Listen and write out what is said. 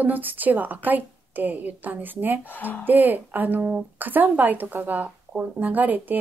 の土は赤いって言ったんですね。で、火山灰とかがこう流れて。